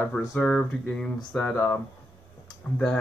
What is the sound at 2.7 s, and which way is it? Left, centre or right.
Speech, centre.